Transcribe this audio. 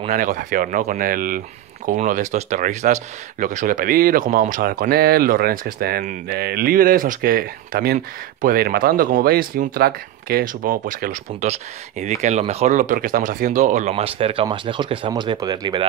Negociación, ¿no? Con uno de estos terroristas, lo que suele pedir o cómo vamos a hablar con él, los rehenes que estén libres, los que también puede ir matando, como veis, y un track que supongo pues que los puntos indiquen lo mejor o lo peor que estamos haciendo o lo más cerca o más lejos que estamos de poder liberar.